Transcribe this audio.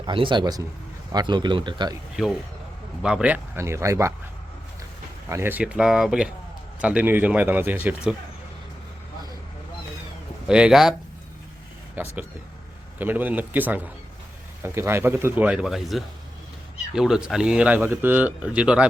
आणि साहेबासनी 8-9 किलोमीटर का ह्यो बाबऱ्या आणि रायबा. आणि ह्या शेटला बघा, चालते नियोजन मैदानाचं ह्या शेटचं. ए गॅप असं करते. कमेंटमध्ये नक्की सांगा, कारण की रायबागतच डोळा आहेत बघा हिचं एवढंच. आणि रायबागत जे राय.